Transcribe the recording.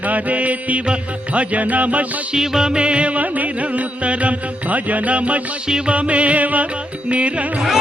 హరేతివ భజ నమః శివమేవ నిరంతరం, భజ నమః శివమేవ నిరంతరం.